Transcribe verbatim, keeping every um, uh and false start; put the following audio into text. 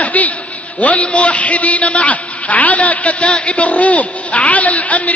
المهدي والموحدين معه على كتائب الروم، على الأمر.